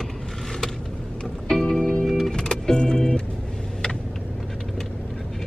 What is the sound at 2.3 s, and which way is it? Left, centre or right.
Music, left.